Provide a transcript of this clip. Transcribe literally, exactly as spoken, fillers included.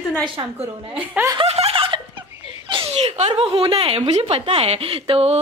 तो ना शाम को रोना है। और वो होना है, मुझे पता है। तो।